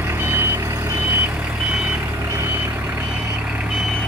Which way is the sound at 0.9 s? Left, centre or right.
Right.